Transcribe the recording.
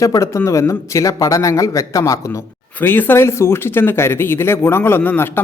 മെച്ചപ്പെടുത്തുന്നുവെന്നും ചില പഠനങ്ങൾ വ്യക്തമാക്കുന്നു. ഫ്രീസറിൽ സൂക്ഷിച്ചെന്ന് കരുതി ഇതിലെ ഗുണങ്ങളൊന്നും.